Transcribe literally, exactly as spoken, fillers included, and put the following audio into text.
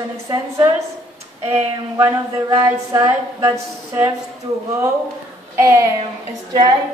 And sensors, and one of the right side that serves to go um, straight.